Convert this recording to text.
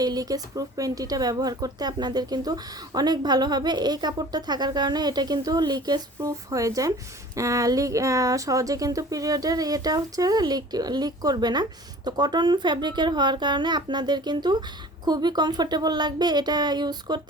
এই leakage proof পেন্টিটা ব্যবহার করতে আপনাদের কিন্তু অনেক ভালো হবে। এই কাপড়টা থাকার কারণে এটা কিন্তু লিকেজ প্রুফ হয়ে যায়, সহজে কিন্তু পিরিয়ডের এটা হচ্ছে লিক করবে না। তো কটন ফ্যাব্রিকের হওয়ার কারণে আপনাদের কিন্তু খুবই কমফোর্টেবল লাগবে এটা ইউজ করতে।